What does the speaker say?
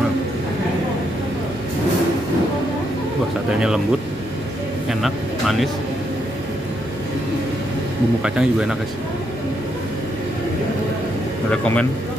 Wah, satenya lembut, enak, manis. Bumbu kacang juga enak guys. Rekomen.